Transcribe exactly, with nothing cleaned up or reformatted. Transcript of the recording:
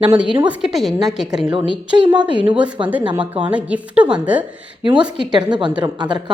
நம்ம அந்த யூனிவர்ஸ் கிட்ட என்ன கேட்குறீங்களோ நிச்சயமாக யூனிவர்ஸ் வந்து நமக்கான கிஃப்ட்டு வந்து யூனிவர்ஸ் கிட்டேருந்து வந்துடும். அதற்கான.